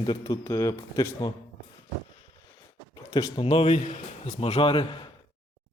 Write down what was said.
Тут практично новий, з мажари.